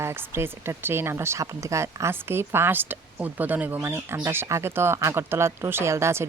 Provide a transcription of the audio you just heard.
Express একটা train আমরা সাবরুম থেকে আজকেই ফার্স্ট উদ্বোধন হইব। মানে আমরা আগে তো আগরতলা টু শিয়ালদা ছিল।